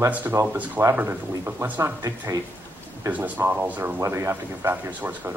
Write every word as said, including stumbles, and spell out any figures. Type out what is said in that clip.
Let's develop this collaboratively, but let's not dictate business models or whether you have to give back your source code.